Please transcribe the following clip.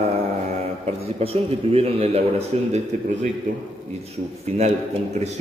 Participación que tuvieron en la elaboración de este proyecto y su final concreción.